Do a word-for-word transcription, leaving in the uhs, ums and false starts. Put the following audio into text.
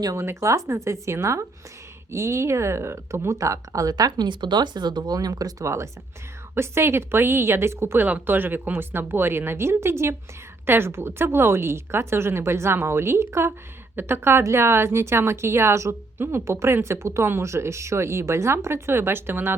Ньому не класне, це ціна. І тому так. Але так мені сподобався, з задоволенням користувалася. Ось цей від Паї я десь купила теж в якомусь наборі на Вінтеді. Теж це була олійка, це вже не бальзам, а олійка, така для зняття макіяжу. Ну, по принципу тому ж, що і бальзам працює. Бачите, вона